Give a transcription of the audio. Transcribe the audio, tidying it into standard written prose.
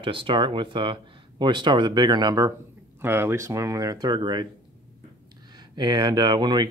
To start with, always start with a bigger number, at least when they're in third grade. And when we